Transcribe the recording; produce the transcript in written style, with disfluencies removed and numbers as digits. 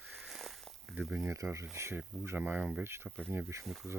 Gdyby nie to, że dzisiaj burze mają być, to pewnie byśmy tu